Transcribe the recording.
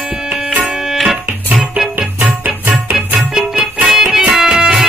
(no speech)